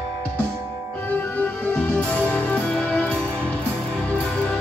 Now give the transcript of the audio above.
(no speech)